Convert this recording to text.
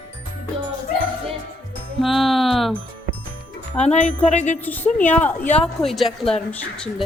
Ha. Ana yukarı götürsün, yağ koyacaklarmış içinde.